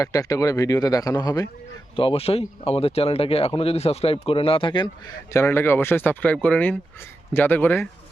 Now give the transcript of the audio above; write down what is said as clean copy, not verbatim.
একটা একটা করে ভিডিওতে দেখানো হবে। তো অবশ্যই আমাদের চ্যানেলটাকে এখনও যদি সাবস্ক্রাইব করে না থাকেন, চ্যানেলটাকে অবশ্যই সাবস্ক্রাইব করে নিন, যাতে করে।